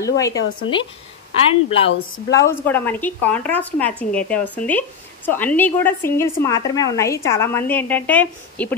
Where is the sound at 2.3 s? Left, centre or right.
Centre.